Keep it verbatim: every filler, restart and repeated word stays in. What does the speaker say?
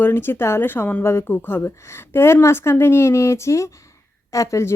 করে নিচ্ছি, তাহলে সমানভাবে কুক হবে। তো এর মাঝখান দিয়ে নিয়ে নিয়েছি অ্যাপেল।